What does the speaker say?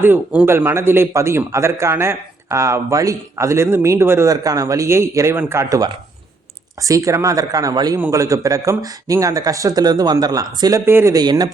உங்கள் மனதிலே பதியும். அதற்கான வழி, அதிலிருந்து மீண்டு வருவதற்கான வழியை இறைவன் காட்டுவார். சீக்கிரமாக அதற்கான வழியும் உங்களுக்கு பிறக்கும். நீங்கள் அந்த கஷ்டத்திலிருந்து வந்துடலாம். சில பேர் இதை என்ன